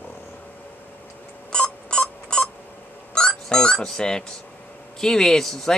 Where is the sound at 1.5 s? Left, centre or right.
Centre.